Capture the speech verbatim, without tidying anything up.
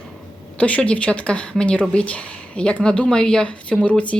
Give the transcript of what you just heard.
То що, дівчатка, мені робить? Як надумаю я в цьому році.